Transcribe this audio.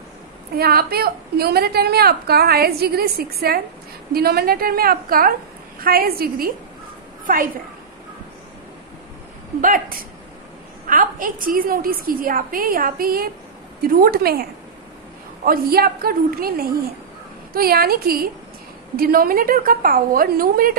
यहाँ पे न्यूमरेटर में आपका हाईएस्ट डिग्री 6 है, डिनोमिनेटर में आपका हाईएस्ट डिग्री 5 है। बट आप एक चीज नोटिस कीजिए, यहाँ पे ये रूट में है और ये आपका रूट में नहीं है, तो यानी कि डिनोमिनेटर का पावर न्यूमरेटर।